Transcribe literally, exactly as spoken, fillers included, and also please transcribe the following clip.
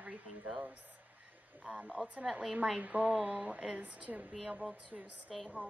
Everything goes. Um, ultimately, my goal is to be able to stay home.